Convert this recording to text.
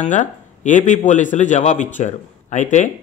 AP పోలీసులు జవాబిచ్చారు. అయితే.